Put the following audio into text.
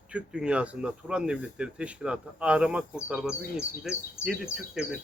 Türk dünyasında Turan Devletleri Teşkilatı arama kurtarma bünyesiyle 7 Türk devleti.